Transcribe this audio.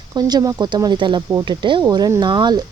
கொஞ்சமாக கொத்தமல்லி தழை போட்டுட்டு ஒரு 4